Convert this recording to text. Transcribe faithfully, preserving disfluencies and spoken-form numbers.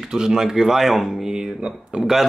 Którzy nagrywają i no,